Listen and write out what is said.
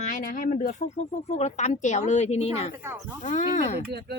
ม้นะ ให้มันเดือดฟุกฟุกฟุกฟุกแล้วตำแจ่วเลยทีนี้นะ แต่เก่าเนาะ กินแบบเดือดๆเลย